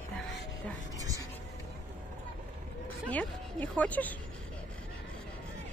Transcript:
Давай, давай. Нет? Не хочешь?